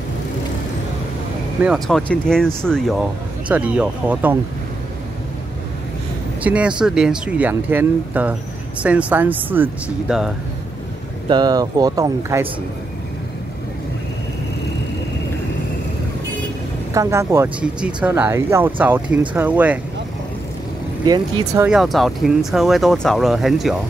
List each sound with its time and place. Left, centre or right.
1.6 s speech: centre
6.4 s speech: centre
11.2 s speech: centre
16.9 s speech: centre
21.0 s speech: centre
21.6 s speech: centre